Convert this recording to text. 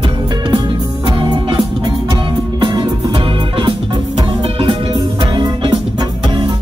(no speech)